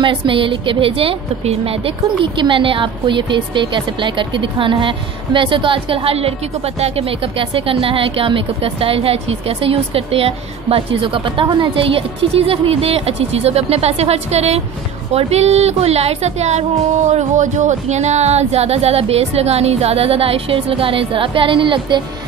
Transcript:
Comments में ये लिख के भेजें, तो फिर मैं देखूंगी कि मैंने आपको ये फेस पे कैसे अप्लाई करके दिखाना है। वैसे तो आजकल हर लड़की को पता है कि मेकअप कैसे करना है, क्या मेकअप का स्टाइल है, चीज़ कैसे यूज़ करते हैं, बात चीज़ों का पता होना चाहिए। अच्छी चीज़ें ख़रीदें, अच्छी चीज़ों पे अपने पैसे खर्च करें और बिल्कुल लाइट सा तैयार हो। और वो जो होती है ना ज़्यादा ज़्यादा बेस लगानी, ज़्यादा ज़्यादा आई शेड्स लगाने, ज़रा प्यारे नहीं लगते।